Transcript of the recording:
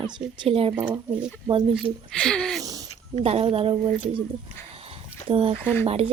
ছেলে আর বাবা মিলে বদমাইশি করছে, দাঁড়াও দাঁড়াও বলছে শুধু। তো এখন বাড়ি।